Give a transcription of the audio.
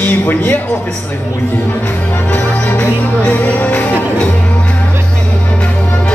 И вне офисных будней.